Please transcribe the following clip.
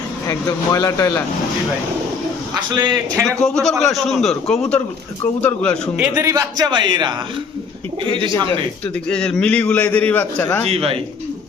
একদম ময়লা টয়লা। জি ভাই, আসলে কবুতর গুলা সুন্দর, কবুতর গুলা সুন্দর। এদেরই বাচ্চা ভাই এরা। এই যে সামনে। একটু দিকে, এই যে মিলিগুলা এদেরই বাচ্চা না? জি ভাই।